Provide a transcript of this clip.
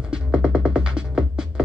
(no speech)